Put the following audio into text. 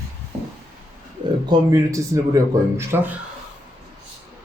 Kombi ünitesini buraya koymuşlar.